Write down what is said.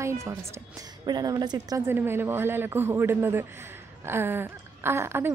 Pine forest. ഇവിടെയാണ് നമ്മുടെ ചിത്രം സിനിമയിൽ മോഹൻലാലൊക്കെ ഓടുന്നത്. അത്.